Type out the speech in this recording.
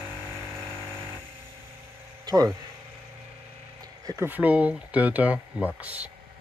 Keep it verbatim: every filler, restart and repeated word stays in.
Toll. EcoFlow Delta Max.